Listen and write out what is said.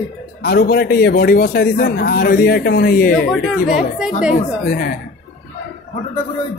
আর উপরে একটা ইয়ে বডি বসায় দিছেন, আর ওইদিকে একটা মনে হয় ইয়ে, এটা কি বলে? হ্যাঁ। ফটোটা করে।